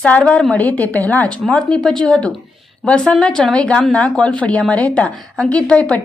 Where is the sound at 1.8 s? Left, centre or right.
Centre.